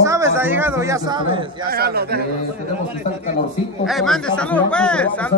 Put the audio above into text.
Sabes, ahijado, ya sabes, ya sabes. Tenemos que estar calorcito. Mande saludos, pues.